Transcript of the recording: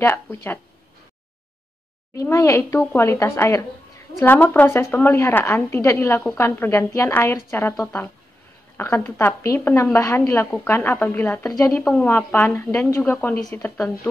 Pucat. Lima yaitu kualitas air. Selama proses pemeliharaan tidak dilakukan pergantian air secara total. Akan tetapi penambahan dilakukan apabila terjadi penguapan dan juga kondisi tertentu.